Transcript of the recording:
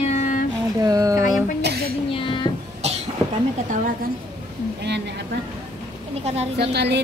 Aduh. Ke ayam penyet jadinya. Kami ketawa kan dengan apa? Ini karena sekali.